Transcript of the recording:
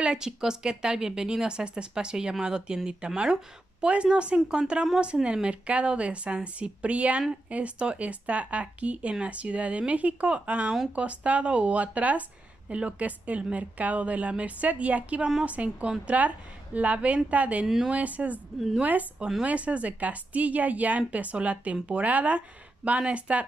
Hola chicos, ¿qué tal? Bienvenidos a este espacio llamado Tiendita Maru. Pues nos encontramos en el mercado de San Ciprián. Esto está aquí en la Ciudad de México, a un costado o atrás de lo que es el mercado de la Merced. Y aquí vamos a encontrar la venta de nueces, nuez o nueces de Castilla. Ya empezó la temporada. Van a estar